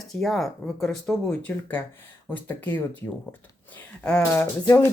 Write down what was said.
Я використовую тільки ось такий от йогурт. Взяли.